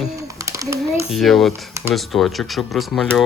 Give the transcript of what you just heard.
Дивись. Є от листочок, щоб розмальовувати.